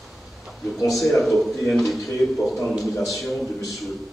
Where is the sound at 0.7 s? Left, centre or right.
Centre.